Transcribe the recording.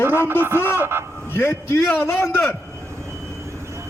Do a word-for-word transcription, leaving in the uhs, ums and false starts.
Sorumlusu yetkiyi alandır.